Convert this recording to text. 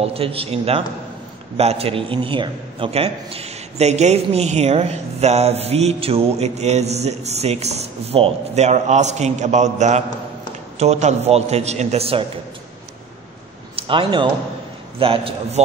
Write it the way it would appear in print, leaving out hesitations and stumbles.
Voltage in the battery in here. Okay, they gave me here the V2, it is 6 volt. They are asking about the total voltage in the circuit. I know that